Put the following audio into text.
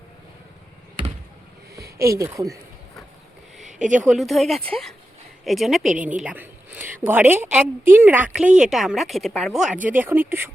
এই দেখুন, এই যে হলুদ হয়ে গেছে, এই জন্য পেরে নিলাম। ঘরে একদিন রাখলেই এটা আমরা খেতে পারবো। আর যদি এখন একটু